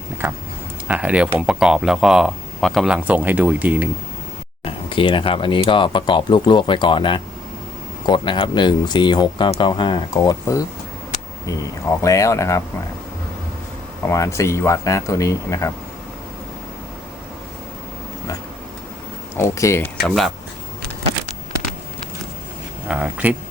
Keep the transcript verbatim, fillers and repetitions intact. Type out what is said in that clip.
นะครับ อ่ะเดี๋ยวผมประกอบแล้วก็วัดกำลังส่งให้ดูอีกทีหนึ่ง อ่ะโอเคนะครับ อันนี้ก็ประกอบลวกๆไปก่อนนะ กดนะครับหนึ่งสี่หกเก้าเก้าห้ากดปึ๊บ นี่ออกแล้วนะครับมา ประมาณ สี่ วัตต์นะตัวนี้นะครับ นะ โอเคสำหรับ อ่าคลิป